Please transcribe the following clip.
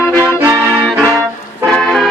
(no speech)